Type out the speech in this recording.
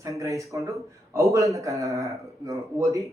ಸಂಗ್ರಹಿಸಿಕೊಂಡು ಅವುಗಳನ್ನು ಓದಿ.